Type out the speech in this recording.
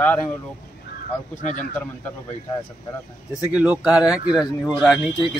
रहे हैं वो लोग और कुछ नहीं, जंतर मंतर पर बैठा है, सब करत है। जैसे कि लोग कह रहे हैं कि राजनीति।